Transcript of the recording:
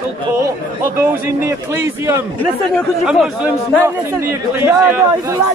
Court or those in the Ecclesium? Listen, A Muslim's not in the Ecclesium. No, he's lying.